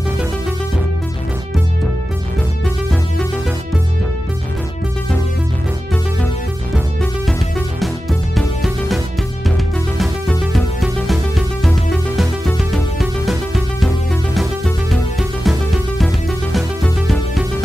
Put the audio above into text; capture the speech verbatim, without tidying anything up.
(no speech)